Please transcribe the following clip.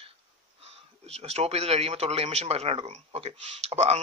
Stop ചെയ്ത് കഴിയുമ്പോൾ തൊട്ടുള്ള എമിഷൻ പാറ്റേൺ എടുക്കുന്നു. ഓക്കെ, അപ്പോൾ.